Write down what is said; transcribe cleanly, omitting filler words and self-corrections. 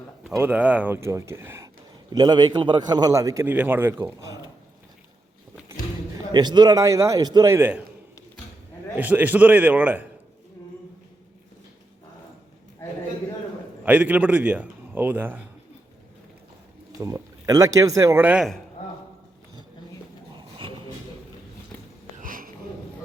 ಹೌದಾ? Okay okay. ಇಲ್ಲೆಲ್ಲ vehicle ಬರೋಕ್ಕಲ್ವಲ್ಲ, ಅದಕ್ಕೆ ನೀವೇ ಮಾಡಬೇಕು. ಎಷ್ಟು ದೂರ ಅಣ್ಣ ಇದೆ? ಎಷ್ಟು ದೂರ ಇದೆ? ಎಷ್ಟು ದೂರ ಇದೆ ಒಳಗಡೆ? 5 ಕಿಲೋಮೀಟ್ರ್ ಇದೆಯಾ? ಹೌದಾ? ತುಂಬ ಎಲ್ಲ ಕೇವ್ಸೇ ಒಳಗಡೆ.